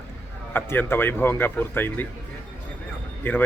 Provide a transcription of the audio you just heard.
అత్యంత వైభవంగా పూర్తయింది.